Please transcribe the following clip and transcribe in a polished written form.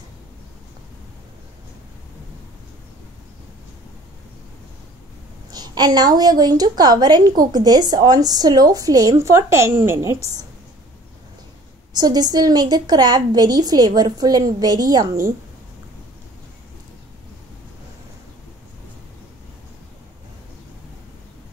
And now we are going to cover and cook this on slow flame for 10 minutes. So this will make the crab very flavorful and very yummy.